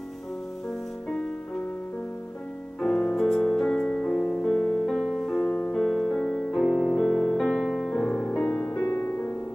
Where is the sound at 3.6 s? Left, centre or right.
Centre.